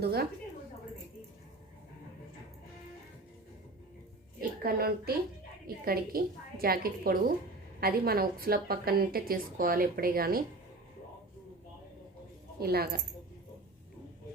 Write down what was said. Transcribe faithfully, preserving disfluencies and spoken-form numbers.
ముందుగా ఇక్కడ నుండి ఇక్కడికి జాకెట్ పొడవు, అది మన ఉక్సుల పక్కన నుంటే తీసుకోవాలి ఎప్పుడే కానీ ఇలాగా.